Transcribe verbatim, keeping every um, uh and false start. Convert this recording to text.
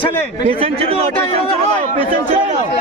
Patient ছেড়ে দাও, patient ছেড়ে দাও, পেশেন্ট ছেড়ে দাও।